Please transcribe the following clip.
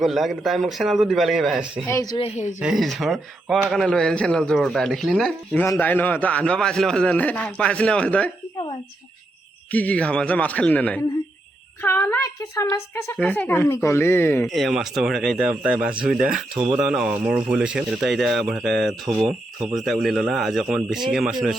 গ'লা, কিন্তু তাই মোক চেনেলটো দিবা লাগে ভাই। সেইযোৰে সেইযোৰ। সেইযোৰ কৰাৰ কাৰণে লৈ আহিল চেনেলযোৰ। তাই দেখিলি নে, ইমান দায় নহয়। তই আনিব পাইছিলি জানে, পাইছিলি তই? কি খাব আনছা? কি কি খাব আনছা? মাছ খালি নে নাই? খাৱা নাই, কেঁচা মাছ কেঁচা কেঁচা খাম নেকি? কলি এই মাছটো বঢ়িয়াকৈ এতিয়া তাই বাচো, এতিয়া থ'ব তাৰমানে। অঁ, মোৰো ভুল হৈছে। এতিয়া তাই এতিয়া বঢ়িয়াকৈ থ'ব, তাই উলিয়াই ল'লা। আজি অকণমান বেছিকৈ মাছ লৈছে।